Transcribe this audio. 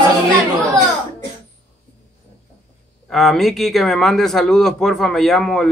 A Miki que me mande saludos, porfa, me llamo